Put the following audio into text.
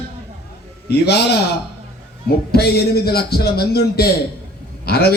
ఇవాళ 38 లక్షల మంది ఉంటే 60.